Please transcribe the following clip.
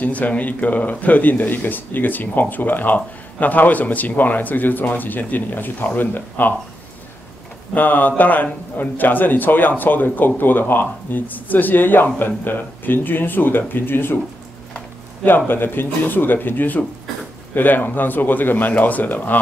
形成一个特定的一个情况出来哈。那它会什么情况呢？这个就是中央极限定理要去讨论的哈。那当然，假设你抽样抽的够多的话，你这些样本的平均数的平均数，样本的平均数的平均数，对不对？我们上次说过这个蛮饶舌的嘛哈。